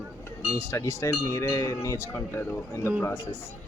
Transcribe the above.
మీ study style మీరే నేర్చుకుంటారు in the process.